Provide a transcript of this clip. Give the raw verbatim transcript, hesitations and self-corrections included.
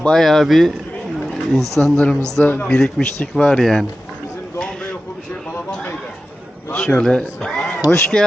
Bayağı bir insanlarımızda birikmişlik var yani. Bizim Doğan Bey okumuş şey Balaban Bey'de. Şöyle hoş geldin.